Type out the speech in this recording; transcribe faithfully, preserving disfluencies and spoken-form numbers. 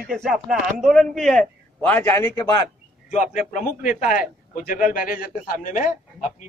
तरीके से अपना आंदोलन भी है। वहां जाने के बाद जो अपने प्रमुख नेता है, वो जनरल मैनेजर के सामने में अपनी।